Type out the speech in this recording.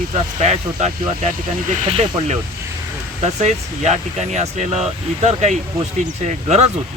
स्पॅच होता किंवा त्या ठिकाणी जे खड्डे पडले होते, तसेच या ठिकाणी असलेलं इतर काही गोष्टींची गरज होती.